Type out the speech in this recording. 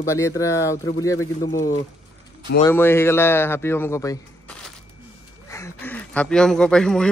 ବାଲିଯାତ୍ରା ଆଉଥରେ ବୁଲିବା ପାଇଁ, କିନ୍ତୁ ମୁଁ ମୟ ମୟ ହେଇଗଲା ହାପି ମାମୁଙ୍କ ପାଇଁ, ହାପି ମାମୁଙ୍କ ପାଇଁ ମୟ।